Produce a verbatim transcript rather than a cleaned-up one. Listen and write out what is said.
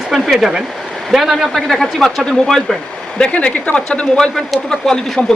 Pant পেয়ে যাবেন। দেন আমি আপনাকে দেখাচ্ছি বাচ্চাদের মোবাইল প্যান্ট। দেখেন, এক একটা বাচ্চাদের মোবাইল প্যান্ট কতটা কোয়ালিটি সম্পন্ন।